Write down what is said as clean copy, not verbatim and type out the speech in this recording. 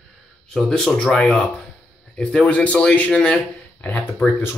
So this will dry up. If there was insulation in there, I'd have to break this